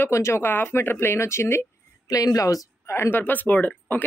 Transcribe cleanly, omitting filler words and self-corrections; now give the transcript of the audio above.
కొంచెం ఒక half metre plain వచ్చింది, plain blouse and purpose border. Okay.